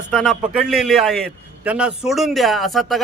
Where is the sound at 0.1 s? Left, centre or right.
Centre.